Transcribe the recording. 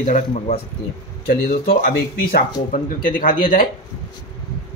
धड़क मंगवा सकती हैं। चलिए दोस्तों, अब एक पीस आपको ओपन करके दिखा दिया जाए।